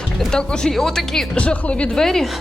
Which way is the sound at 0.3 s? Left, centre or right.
Centre.